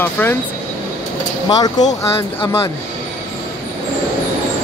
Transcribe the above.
Friends, Marco and Aman.